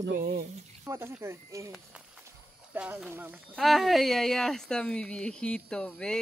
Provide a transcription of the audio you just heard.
Ay, allá está mi viejito, ve.